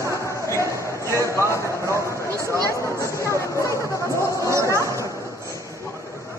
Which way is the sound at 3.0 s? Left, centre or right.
Left.